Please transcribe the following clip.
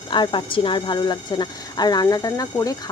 আর পারছি না, আর ভালো লাগছে না। আর রান্না টান্না করে।